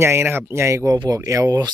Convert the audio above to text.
ใหญ่นะครับ ใหญ่กว่าพวก L